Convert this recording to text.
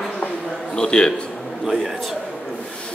Not yet. Not yet.